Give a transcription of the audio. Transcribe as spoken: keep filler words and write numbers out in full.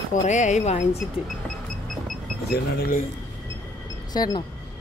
കുറേ ആയി വാങ്ങിച്ചിട്ട്. ചേട്ടനാണെങ്കിൽ ചേട്ടനോ?